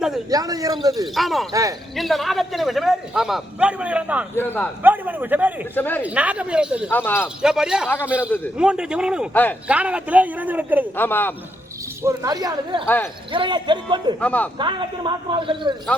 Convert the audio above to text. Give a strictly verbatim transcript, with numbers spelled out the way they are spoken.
யானை இறந்தது. ஆமா. ஆ. இந்த நாகத்தின் விஷமேறி ஆமாம். வேடுவன் இறந்தான். இறந்தான். வேடுவன் விஷமேறி விஷமேறி. நாகம் இறந்தது. ஆமாம். எப்படியா? நாகம் இறந்தது. மூன்று ஜீவன்களும் ஆ. கானகத்திலே இறந்து கிடக்கிறது. ஆமாம். ஒரு நரியானது ஆ. இரையை தேடிக்கொண்டு ஆமாம். கானகத்தின் மார்க்கமாக செல்கிறது.